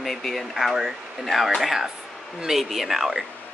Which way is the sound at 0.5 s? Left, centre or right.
Centre.